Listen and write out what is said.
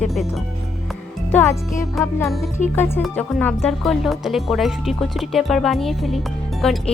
পেত। তো আজকে ভাবলাম যে ঠিক আছে, যখন আবদার করলো তাহলে কড়াইশুঁটি কচুরিটা এবার বানিয়ে ফেলি, কারণ।